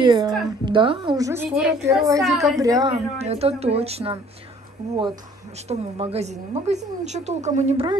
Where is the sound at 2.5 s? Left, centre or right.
Centre.